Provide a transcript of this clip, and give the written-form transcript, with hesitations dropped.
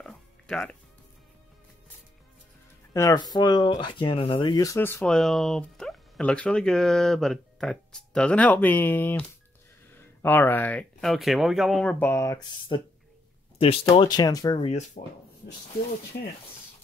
Got it. And our foil, again, another useless foil. It looks really good, but that doesn't help me. All right. Okay, well, we got one more box. There's still a chance for a Rias foil. There's still a chance.